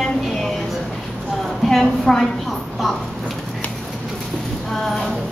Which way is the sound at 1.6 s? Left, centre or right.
Centre.